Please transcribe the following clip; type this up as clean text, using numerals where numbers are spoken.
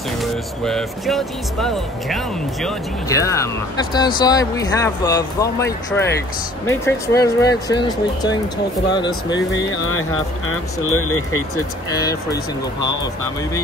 Sewers with Georgie Spout. Come, Georgie, come. Left hand side, we have The Matrix. Matrix Resurrections, we don't talk about this movie. I have absolutely hated every single part of that movie.